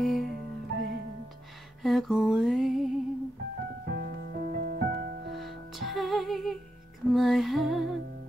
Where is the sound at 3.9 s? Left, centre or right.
Right.